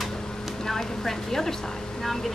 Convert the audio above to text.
Now I can print the other side. Now I'm going